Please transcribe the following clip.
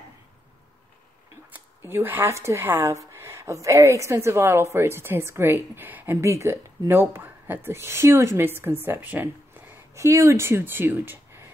You have to have a very expensive bottle for it to taste great and be good. Nope, that's a huge misconception. Huge, huge, huge.